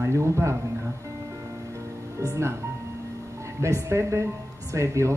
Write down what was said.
Ljubavna. Znam, bez tebe sve bi.